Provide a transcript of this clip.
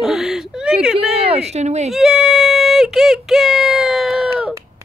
Look at Good girl, that. She's doing away. Yay, good girl.